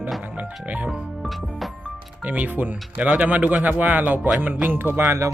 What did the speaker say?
ด้านหลังมันเห็นไหมครับ ไม่มีฝุ่น เดี๋ยวเราจะมาดูกันครับว่าเราปล่อยให้มันวิ่งทั่วบ้านแล้ว